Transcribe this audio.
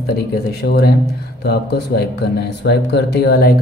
तरीके से शो हो रहे हैं, तो आपको स्वाइप करना है। स्वाइप करते ही वाला।